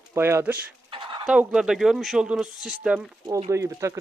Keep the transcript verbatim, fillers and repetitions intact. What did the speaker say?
Bayağıdır. Tavuklarda görmüş olduğunuz sistem olduğu gibi takır.